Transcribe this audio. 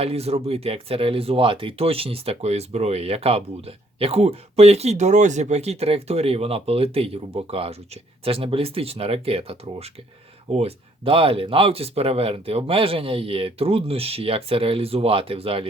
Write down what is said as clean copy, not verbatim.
Зробити, як це реалізувати, і точність такої зброї, яка буде? По якій дорозі, по якій траєкторії вона полетить, грубо кажучи. Це ж не балістична ракета трошки. Ось. Далі, Наутіс перевернутий, обмеження є, труднощі, як це реалізувати взагалі.